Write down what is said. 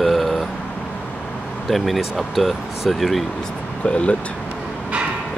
10 minutes after surgery is quite alert.